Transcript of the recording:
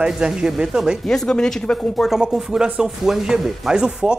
LEDs RGB também. E esse gabinete aqui vai comportar uma configuração Full RGB. Mas o foco